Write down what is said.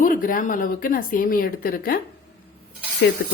100 gram அளவுக்கு நான் சேமியா எடுத்திருக்கேன், சேர்த்துக்கலாம்.